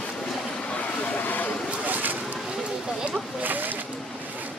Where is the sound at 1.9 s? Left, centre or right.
Right.